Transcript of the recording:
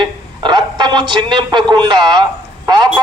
రక్తము చిందింపకుండా పాప.